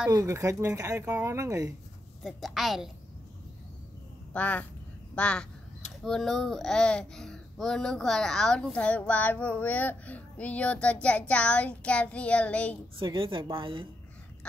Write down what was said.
អឺកខិចមានក្អែកហ្នឹងឯង ទៅក្អែលបាទបាទពួកនោះអឺពួកនោះគាត់អោនត្រូវបាយពួកវាវាយកទៅចាក់ចោលកាស៊ីអលីង ស្អីគេត្រូវបាយ?